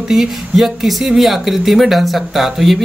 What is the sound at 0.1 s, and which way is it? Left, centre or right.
Speech, centre.